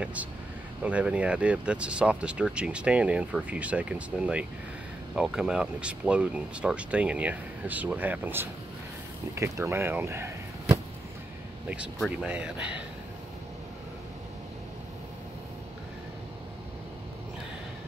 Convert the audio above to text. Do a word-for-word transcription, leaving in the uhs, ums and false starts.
Don't have any idea, but that's the softest dirt you can stand in for a few seconds. Then they all come out and explode and start stinging you. This is what happens when you kick their mound. Makes them pretty mad.